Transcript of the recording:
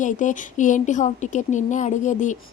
అయితే ఏంటి half ticket నిన్నే అడిగేది.